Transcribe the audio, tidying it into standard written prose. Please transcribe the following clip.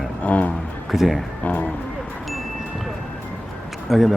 그지? 여기.